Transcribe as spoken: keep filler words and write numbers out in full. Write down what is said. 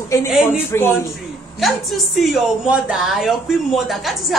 Any, Any country. Country. Can't you see your mother, your queen mother? Can't you see?